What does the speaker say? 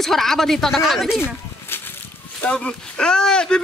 छोरा आब दी त देखा दै छी। तब ए।